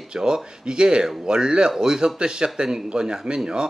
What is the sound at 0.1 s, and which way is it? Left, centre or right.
Speech, right.